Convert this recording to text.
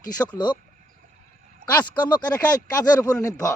কৃষক লোক, কাজকর্ম করে খায়, কাজের উপর নির্ভর।